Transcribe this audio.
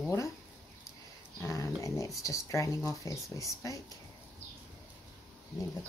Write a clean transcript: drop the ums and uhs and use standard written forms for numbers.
Water, and that's just draining off as we speak. And then we've